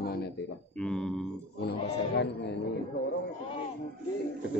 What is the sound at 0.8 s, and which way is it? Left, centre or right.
Speech, centre.